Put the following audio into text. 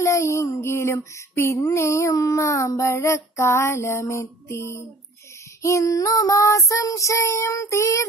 എങ്കിലും പിന്നെയും മാമ്പഴക്കാലമെത്തി. ഇന്നു മാ സംശയം.